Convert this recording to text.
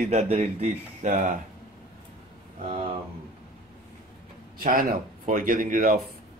That there is this channel for getting rid of